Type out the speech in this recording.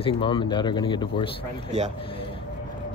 You think Mom and Dad are gonna get divorced? Yeah.